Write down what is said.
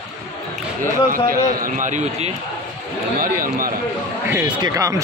ये अलमारी होती है, अलमारी अलमारा। इसके काम।